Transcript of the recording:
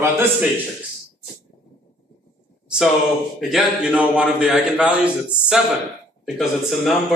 About this matrix? So again, you know one of the eigenvalues, it's 7, because it's a number.